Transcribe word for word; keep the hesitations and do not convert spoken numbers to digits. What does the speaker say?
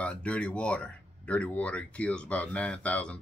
Dirty water. Dirty water kills about nine thousand.